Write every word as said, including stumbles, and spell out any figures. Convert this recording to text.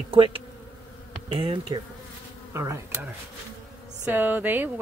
Quick and careful. All right, got her. So they